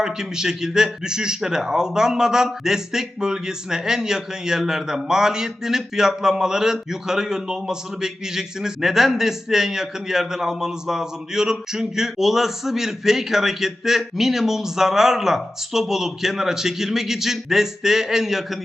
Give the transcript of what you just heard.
Sakin bir şekilde düşüşlere aldanmadan destek bölgesine en yakın yerlerden maliyetlenip fiyatlanmaların yukarı yönlü olmasını bekleyeceksiniz. Neden desteğe en yakın yerden almanız lazım diyorum? Çünkü olası bir fake harekette minimum zararla stop olup kenara çekilmek için desteğe en yakın